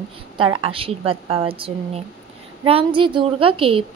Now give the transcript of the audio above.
তার আশীর্বাদ পাওয়ার জন্যে। রামজি দুর্গাকে।